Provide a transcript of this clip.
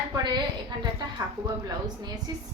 তারপরে এখানটা একটা হাকুবা ব্লাউজ নিয়েছি।